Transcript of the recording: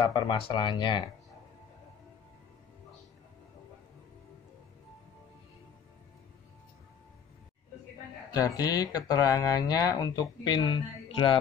Permasalahannya. Jadi keterangannya untuk pin